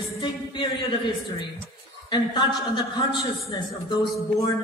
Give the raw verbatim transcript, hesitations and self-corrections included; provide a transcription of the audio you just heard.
Distinct period of history and touch on the consciousness of those born.